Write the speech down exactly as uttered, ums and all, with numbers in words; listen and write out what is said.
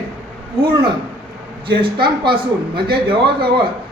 पूर्ण ज्येष्ठांपासून म्हणजे जवळजवळ.